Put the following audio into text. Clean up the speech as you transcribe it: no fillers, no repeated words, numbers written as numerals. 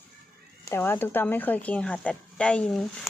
แต่ว่าตุ๊กตาไม่เคยกินค่ะ แต่ได้ยิน